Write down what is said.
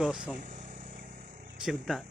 కోసం చిన్న.